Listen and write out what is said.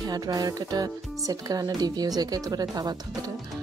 Hair dryer එකට set කරන්න ඩිෆියුසර් එක. එතකොට තවත් හොඳට.